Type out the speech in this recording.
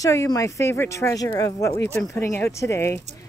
Show you my favorite treasure of what we've been putting out today.